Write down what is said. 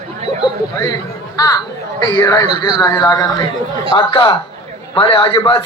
हा. येडाय तुझे नाही लागणार नाही अक्का, मला अजिबात.